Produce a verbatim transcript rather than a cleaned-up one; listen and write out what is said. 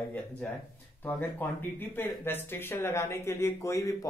जाए। तो अगर क्वांटिटी पे रेस्ट्रिक्शन लगाने के लिए कोई भी।